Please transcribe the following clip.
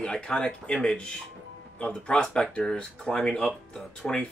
The iconic image of the prospectors climbing up the 20